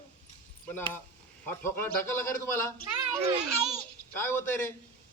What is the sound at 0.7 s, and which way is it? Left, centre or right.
A man's voice, centre.